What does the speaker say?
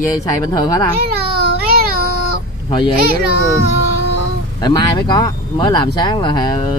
Về xài bình thường hết anh? Hello, hello. Hồi về hello. Tại mai mới có, mới làm sáng là.